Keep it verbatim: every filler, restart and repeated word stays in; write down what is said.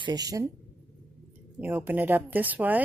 Fishing. You open it up this way.